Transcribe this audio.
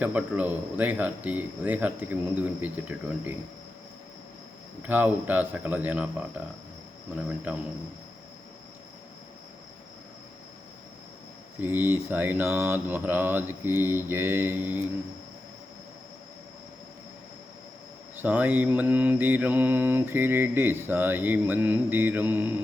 చప్పట్లో ఉదయహారతికి ముందు వినిపించేటటువంటి ఉఠా ఉఠా సకల జన పాట మనం వింటాము. శ్రీ సాయినాథ్ మహారాజ్ కీ జై. సాయి మందిరం షిరిడి సాయి మందిరం.